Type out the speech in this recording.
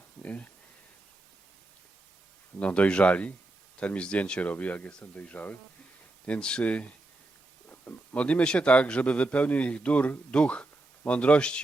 Nie? No dojrzali. Ten mi zdjęcie robi, jak jestem dojrzały. Więc modlimy się tak, żeby wypełnił ich duch mądrości.